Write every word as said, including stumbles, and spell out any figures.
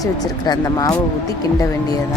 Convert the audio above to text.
வச்சுருக்கிற அந்த மாவை ஊற்றி கிண்ட வேண்டியதுதான்.